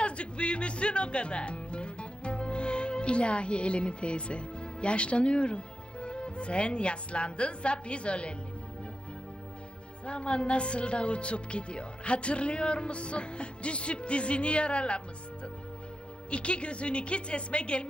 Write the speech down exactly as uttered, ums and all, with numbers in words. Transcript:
Birazcık büyümüşsün o kadar. İlahi Eleni teyze. Yaşlanıyorum. Sen yaslandınsa biz ölelim. Zaman nasıl da uçup gidiyor. Hatırlıyor musun? Düşüp dizini yaralamıştın. İki gözün iki çeşme gelmiş.